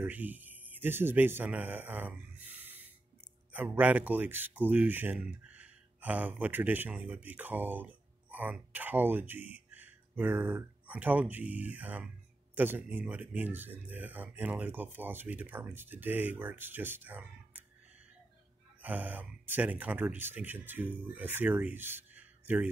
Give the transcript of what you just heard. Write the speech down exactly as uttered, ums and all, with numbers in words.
He this is based on a, um, a radical exclusion of what traditionally would be called ontology, where ontology um, doesn't mean what it means in the um, analytical philosophy departments today, where it's just um, um, set in contradistinction to uh, theories, theories.